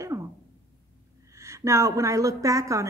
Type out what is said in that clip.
Animal. Now, when I look back on